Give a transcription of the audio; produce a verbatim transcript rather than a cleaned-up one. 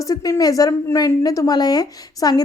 व्यवस्थित मी मेजरमेंटने तुम्हाला हे सांगितलं.